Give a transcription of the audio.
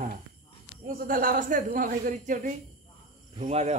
মুসুদা লাভ আছে, ধুমা ভাই করিচ্ছে ওটি। ধুমারে।